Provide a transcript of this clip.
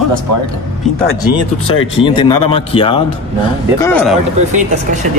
Das portas. Pintadinha, tudo certinho, não tem nada maquiado. Não, dentro das portas perfeitas, as caixas de